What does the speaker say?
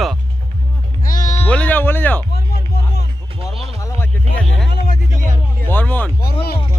বলে যাও, বলে যাও। বর্মন ভালো বাজছে, ঠিক আছে। হ্যাঁ, বর্মন।